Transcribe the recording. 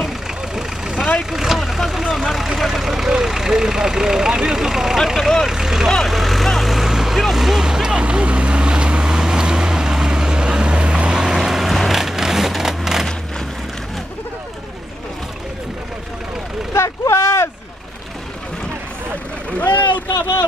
Ai, que bom, faz uma merda que vai. Ai, meu Deus, ai, calor! Olha, tira o fumo, tira o fumo! Está quase! Eu estava.